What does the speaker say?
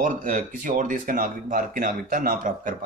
किसी और देश का नागरिक भारत की नागरिकता ना प्राप्त कर पाए।